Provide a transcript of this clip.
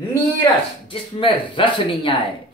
नीरस, जिसमें रस नहीं आए।